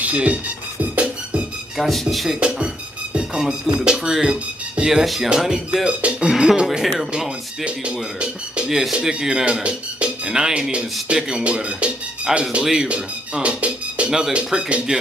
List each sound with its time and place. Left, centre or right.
0.0 s speech: right
0.9 s music: centre
1.8 s speech: centre
2.4 s speech: right
4.2 s music: centre
4.8 s speech: centre
6.8 s speech: centre
7.1 s speech: right
8.6 s speech: centre
12.3 s speech: centre
12.8 s music: right
14.3 s speech: centre